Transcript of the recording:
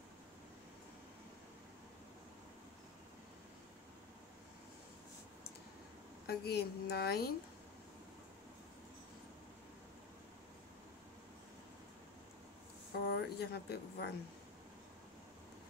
Again 9 और यहाँ पे 1।